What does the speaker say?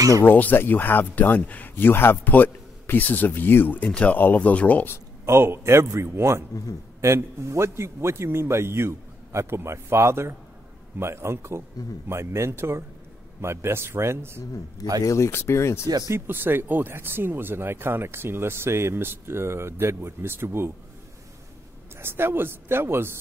In the roles that you have done, you have put pieces of you into all of those roles. Oh, every one. And what do you mean by you? I put my father, my uncle, my mentor, my best friends. Your daily experiences. Yeah, people say, oh, that scene was an iconic scene. Let's say in Mr. Deadwood, Mr. Wu. That was.